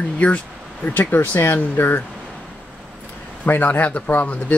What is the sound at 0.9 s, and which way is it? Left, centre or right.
Speech, left.